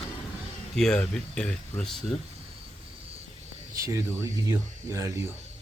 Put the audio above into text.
Diğer bir, evet, burası içeri doğru gidiyor, ilerliyor.